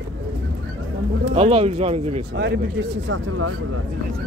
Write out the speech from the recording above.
Allah ürcanınızı versin. Ayrı bildirçin satırlar burada.